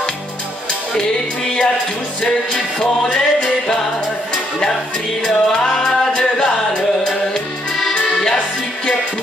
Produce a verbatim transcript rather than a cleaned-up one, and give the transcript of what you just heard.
Et puis y a tous ceux qui font des débats, la philo à deux balles. Y a si.